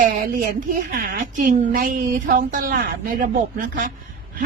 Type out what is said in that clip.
เหรียญที่หาจริงในท้องตลาดในระบบนะคะ